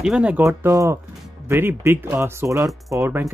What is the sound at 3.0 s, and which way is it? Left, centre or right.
Speech, right.